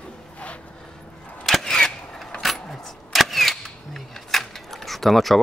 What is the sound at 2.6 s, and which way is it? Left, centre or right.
Camera, centre.